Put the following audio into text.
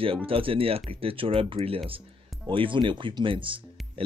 Without any architectural brilliance or even equipment.